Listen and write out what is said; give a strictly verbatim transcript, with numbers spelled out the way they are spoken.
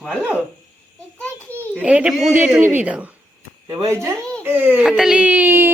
ভালো। এটা ফুঁ দিয়ে একটু নিভিয়ে দাও। এবার এই যে হাতালি।